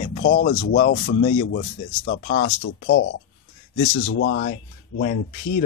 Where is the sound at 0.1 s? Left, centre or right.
Left.